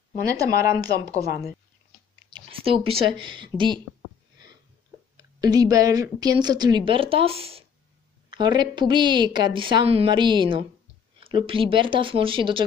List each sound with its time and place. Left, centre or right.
0.3 s a woman's voice: centre
2.2 s speech: right
5.1 s a woman's voice: centre